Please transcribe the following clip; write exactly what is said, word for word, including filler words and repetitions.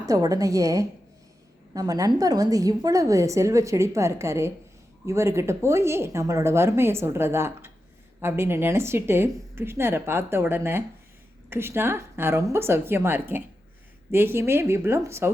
பார்த்த உடனேயே நம்ம நண்பர் வந்து இவ்வளவு செல்வ செழிப்பாக இருக்கார், இவர்கிட்ட போய் நம்மளோட வறுமையை சொல்கிறதா அப்படின்னு நினச்சிட்டு கிருஷ்ணரை பார்த்த உடனே, கிருஷ்ணா நான் ரொம்ப சௌக்கியமாக இருக்கேன், தேகிமே விபுலம் சௌ.